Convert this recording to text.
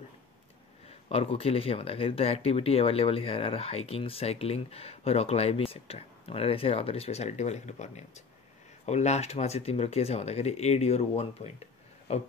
अर्को के लेख्यो भन्दाखेरि the activity available here are hiking, cycling, rock climbing etcetera भनेर यसरी अदर स्पेसालिटीमा लेख्नुपर्ने हुन्छ। अब लास्टमा चाहिँ तिम्रो के छ भन्दाखेरि add your one point. अब।